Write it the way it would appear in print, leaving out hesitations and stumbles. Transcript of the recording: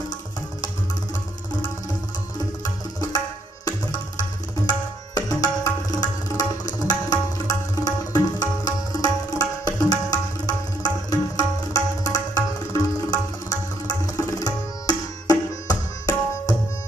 (no speech)